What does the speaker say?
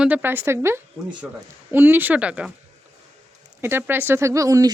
মধ্যে প্রাইস থাকবে 1900 টাকা। 1900 টাকা। এটার প্রাইসটা থাকবে 19।